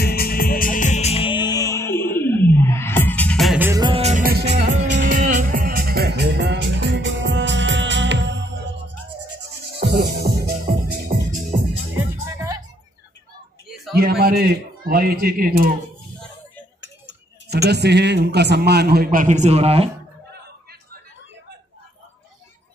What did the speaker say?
पहला नशा पहला। ये हमारे YHA के जो सदस्य हैं उनका सम्मान हो एक बार फिर से हो रहा है।